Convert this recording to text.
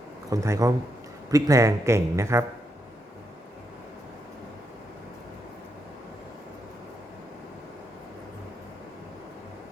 คนไทยเขาพลิกแพลงเก่งนะครับ